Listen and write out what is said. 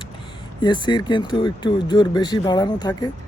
এসির কিন্তু একটু জোর বেশি বাড়ানো থাকে।